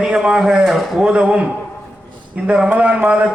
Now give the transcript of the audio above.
அதிகமாக ஓதவும் இந்த ரமலான் மாத.